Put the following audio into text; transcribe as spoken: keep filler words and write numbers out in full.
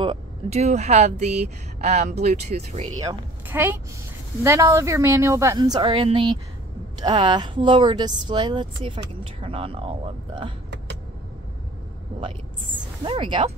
Do have the um, Bluetooth radio. Okay, then all of your manual buttons are in the uh, lower display. Let's see if I can turn on all of the lights. There we go.